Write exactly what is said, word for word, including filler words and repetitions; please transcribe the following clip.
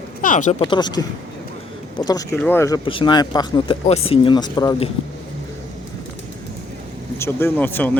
А, вже потрошки, потрошки у Львові вже починає пахнути осінню насправді. Нічого дивного цього.